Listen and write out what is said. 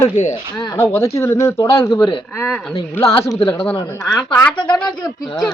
இருக்கு. ஆனா உதைச்சதுல இருந்து தொடா இருக்கு பாரு. அன்னைக்கு உள்ள ஆஸ்பத்திரியில கிடந்தேன் நானு. நான் பார்த்ததானே வச்சுக்க, பிச்சு.